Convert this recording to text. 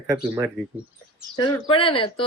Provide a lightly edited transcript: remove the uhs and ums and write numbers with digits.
થાપી મારી દીધી. જરૂર પડે ને તો.